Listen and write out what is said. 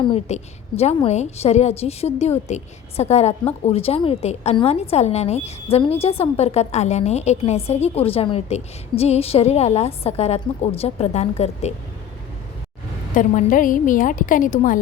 मिळते, ज्यामुळे शरीराची शुद्धी होते, सकारात्मक ऊर्जा मिळते. अनवाणी चालण्याने, जमिनीच्या संपर्कात आल्याने एक नैसर्गिक ऊर्जा मिळते, जी शरीराला सकारात्मक ऊर्जा प्रदान करते. तर मंडळी, मी या ठिकाणी तुम्हाला.